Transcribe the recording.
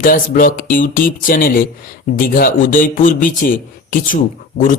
Das blog YouTube চ্যানেলে দীঘা উদয়পুর বিচে কিছু।